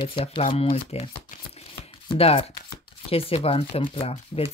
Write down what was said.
Veți afla multe. Dar ce se va întâmpla? Veți